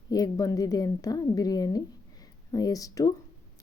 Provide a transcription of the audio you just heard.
ಹೇಗೆ ಬಂದಿದೆ ಅಂತ ಬಿರಿಯಾನಿ ಎಷ್ಟು.